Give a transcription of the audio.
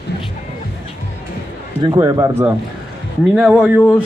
Dziękuję bardzo. Minęło już.